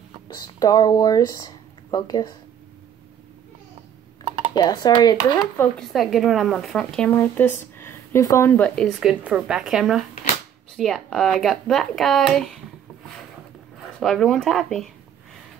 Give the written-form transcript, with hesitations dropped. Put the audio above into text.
Star Wars. Focus. Yeah, sorry, it doesn't focus that good when I'm on front camera with this new phone, but is good for back camera. So yeah, I got that guy. So everyone's happy.